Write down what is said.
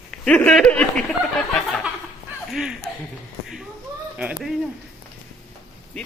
Ah, dali na.